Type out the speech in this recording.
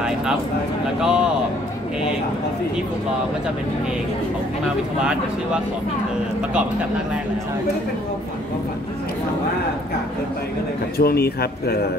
ครับ แล้วก็เพลงที่ผมร้องก็จะเป็นเพลงของพี่มาวิทยวัฒน์ชื่อว่าขอมีเธอ ประกอบตั้งแต่ภาคแรกแล้ว ไม่ได้เป็นความฝัน แต่ว่ากากเกินไปก็เลย ครับช่วงนี้ครับ